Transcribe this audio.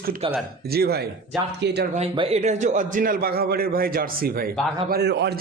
Biscuit colour. জি ভাই। জাত কি এটার ভাই? ভাই এটা হচ্ছে অরিজিনাল বাঘাবাড়ির ভাই জার্সি ভাই। বাঘাবাড়ির।